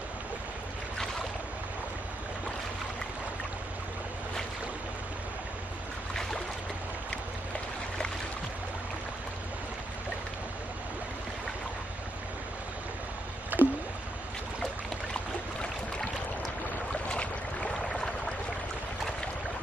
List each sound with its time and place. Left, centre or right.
13.5 s rowboat: right
17.1 s boat: centre
17.8 s a sound: centre